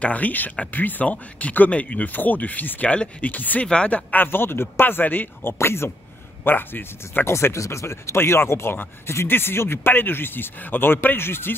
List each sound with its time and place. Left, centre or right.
0.0 s speech: left
2.9 s speech: left
3.3 s speech: left
3.6 s speech: left
4.1 s speech: left
5.6 s speech: left
6.4 s speech: left
7.2 s speech: left